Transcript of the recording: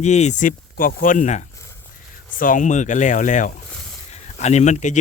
20 กว่าคนน่ะ สองมื้อก็แล้วแล้ว อันนี้มันก็